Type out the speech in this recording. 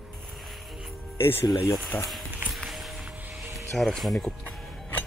Esille, jotta saadaanko mä niinku.